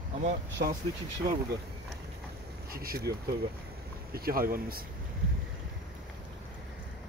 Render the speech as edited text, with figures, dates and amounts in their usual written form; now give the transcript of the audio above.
Ama şanslı iki kişi var burada. İki kişi diyorum tabii. İki hayvanımız.